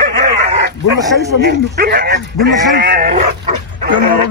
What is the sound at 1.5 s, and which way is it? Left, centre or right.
Speech, right.